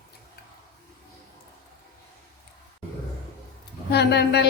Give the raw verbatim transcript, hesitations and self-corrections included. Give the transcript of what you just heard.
അതണ്ടല്ലേ.